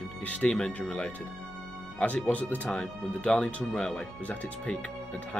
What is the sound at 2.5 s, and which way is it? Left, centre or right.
Speech, left.